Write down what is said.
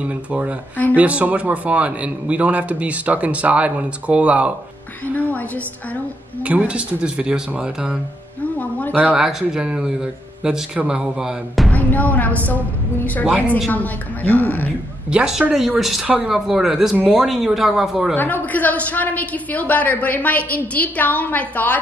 In Florida. I know. We have so much more fun and we don't have to be stuck inside when it's cold out. I know, I don't Can we just do this video some other time? No, I want to. Like, I'm actually genuinely like, that just killed my whole vibe. I know, and I was so, when you started dancing, I'm like, oh my god. Yesterday you were just talking about Florida. This morning you were talking about Florida. I know, because I was trying to make you feel better, but in deep down my thoughts,